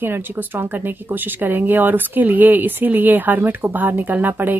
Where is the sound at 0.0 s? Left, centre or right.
Right.